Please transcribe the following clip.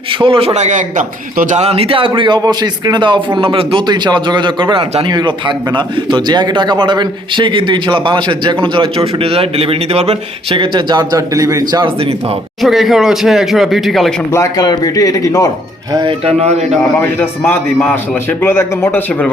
1600 টাকা একদম। তো যারা নিতে আগ্রহী অবশ্যই স্ক্রিনে দেওয়া ফোন নম্বরে দ্রুত ইনশাল্লাহ যোগাযোগ করবেন। আর জানি ওইগুলো থাকবে না, তো যে আগে টাকা পাঠাবেন সেই কিন্তু ইনশাল্লাহ বাংলাদেশের যে কোনো জেলায় 64 জেলায় ডেলিভারি নিতে পারবেন। সেক্ষেত্রে যার যার ডেলিভারি চার্জ দিয়ে নিতে হবে। দর্শক, এখানে রয়েছে একজোড়া beauty collection, black colour beauty. এটা কি নর? হ্যাঁ, এটা নর, এটা বাবা, যেটা মাদি। মাশাআল্লাহ, শেপগুলো তো একদম মোটা শেপের।